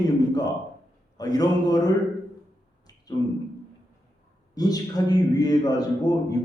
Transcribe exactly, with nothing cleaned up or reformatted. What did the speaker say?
개념인가? 아, 이런 거를 좀 인식하기 위해 가지고.